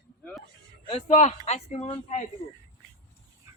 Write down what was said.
এসো, আজকে মনে খাই দিব।